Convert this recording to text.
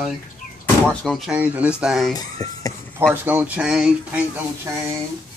Parts gonna change on this thing. Parts gonna change, paint gonna change.